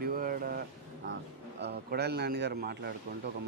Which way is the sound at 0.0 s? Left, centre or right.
Centre.